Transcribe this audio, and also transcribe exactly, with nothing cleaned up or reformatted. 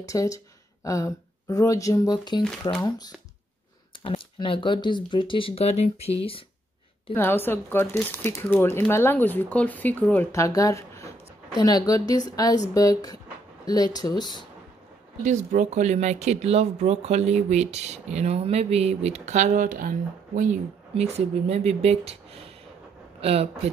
Uh, raw jumbo king prawns, and, and I got this British garden peas. Then I also got this fig roll. In my language we call fig roll tagar. Then I got this iceberg lettuce. This broccoli, my kid love broccoli with, you know, maybe with carrot, and when you mix it with maybe baked uh,